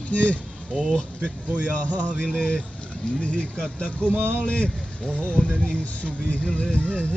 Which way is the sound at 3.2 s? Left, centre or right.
Left.